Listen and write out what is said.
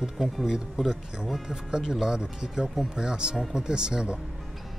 Tudo concluído por aqui. Eu vou até ficar de lado aqui que eu acompanho a ação acontecendo, ó.